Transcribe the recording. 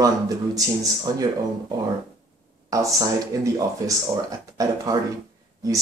Run the routines on your own or outside in the office or at a party.